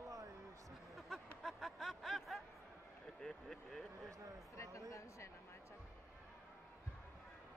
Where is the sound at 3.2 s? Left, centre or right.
Centre.